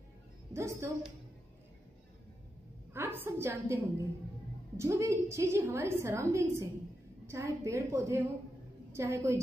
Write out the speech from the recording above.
दोस्तों, आप सब जानते होंगे जो भी चीजें हमारी सराउंडिंग्स हैं, चाहे पेड़ पौधे हो, चाहे कोई।